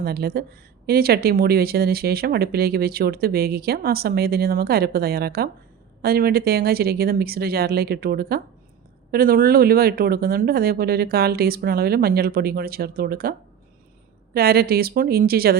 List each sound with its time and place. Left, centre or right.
0.0 s speech: right
14.3 s speech: right